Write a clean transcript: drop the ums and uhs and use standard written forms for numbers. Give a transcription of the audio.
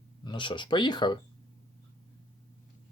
Ну що ж, поїхали.